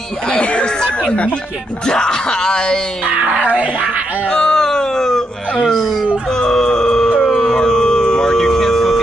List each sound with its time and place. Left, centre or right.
0.3 s speech: left
1.9 s speech: centre
3.1 s speech: right
4.3 s speech: centre
6.3 s music: centre
7.2 s a sound: centre